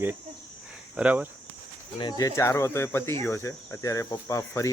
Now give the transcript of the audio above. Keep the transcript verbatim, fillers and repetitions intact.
ગઈ, બરાબર. અને જે ચારો હતો એ પતી ગયો છે. અત્યારે પપ્પા ફરી.